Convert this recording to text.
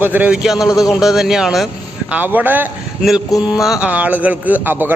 ഉപദ്രവിക്കുക എന്നുള്ളത് കൊണ്ട് തന്നെയാണ് അവിടെ നിൽക്കുന്ന ആളുകൾക്ക് അപകടം.